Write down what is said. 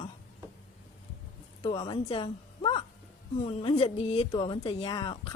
ตั๋วมันจะเหมาะ หุ่นมันจะดี ตั๋วมันจะยาว